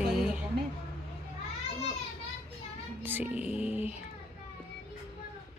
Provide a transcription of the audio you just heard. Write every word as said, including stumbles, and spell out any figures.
Podido comer. Sí.